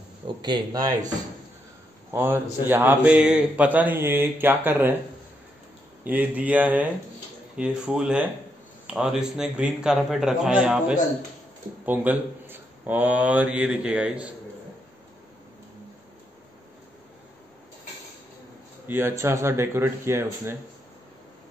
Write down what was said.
Okay nice. और यहाँ पे पता नहीं ये क्या कर रहे हैं, ये दिया है, ये फूल है और इसने ग्रीन कारपेट रखा है यहाँ पे, पोंगल। और ये देखिए गाइस, ये अच्छा सा डेकोरेट किया है उसने।